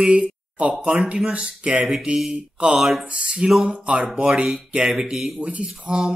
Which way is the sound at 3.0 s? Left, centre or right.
Centre.